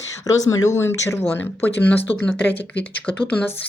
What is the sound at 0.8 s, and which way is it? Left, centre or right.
A woman's voice, left.